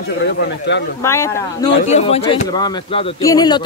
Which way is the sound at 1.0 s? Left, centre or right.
Centre.